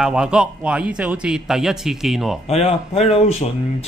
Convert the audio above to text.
華哥，哇！呢隻好似第一次見喎。係啊，Pilot Ocean。